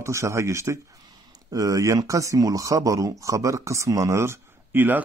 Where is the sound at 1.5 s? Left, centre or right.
Right.